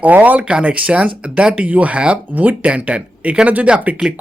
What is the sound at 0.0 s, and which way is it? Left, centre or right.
Speech, right.